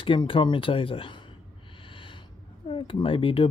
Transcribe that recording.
Skim commutator. I can maybe do a